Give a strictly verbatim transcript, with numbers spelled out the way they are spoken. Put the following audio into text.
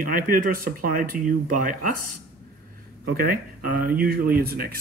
I P address supplied to you by us, okay? Uh, usually it's an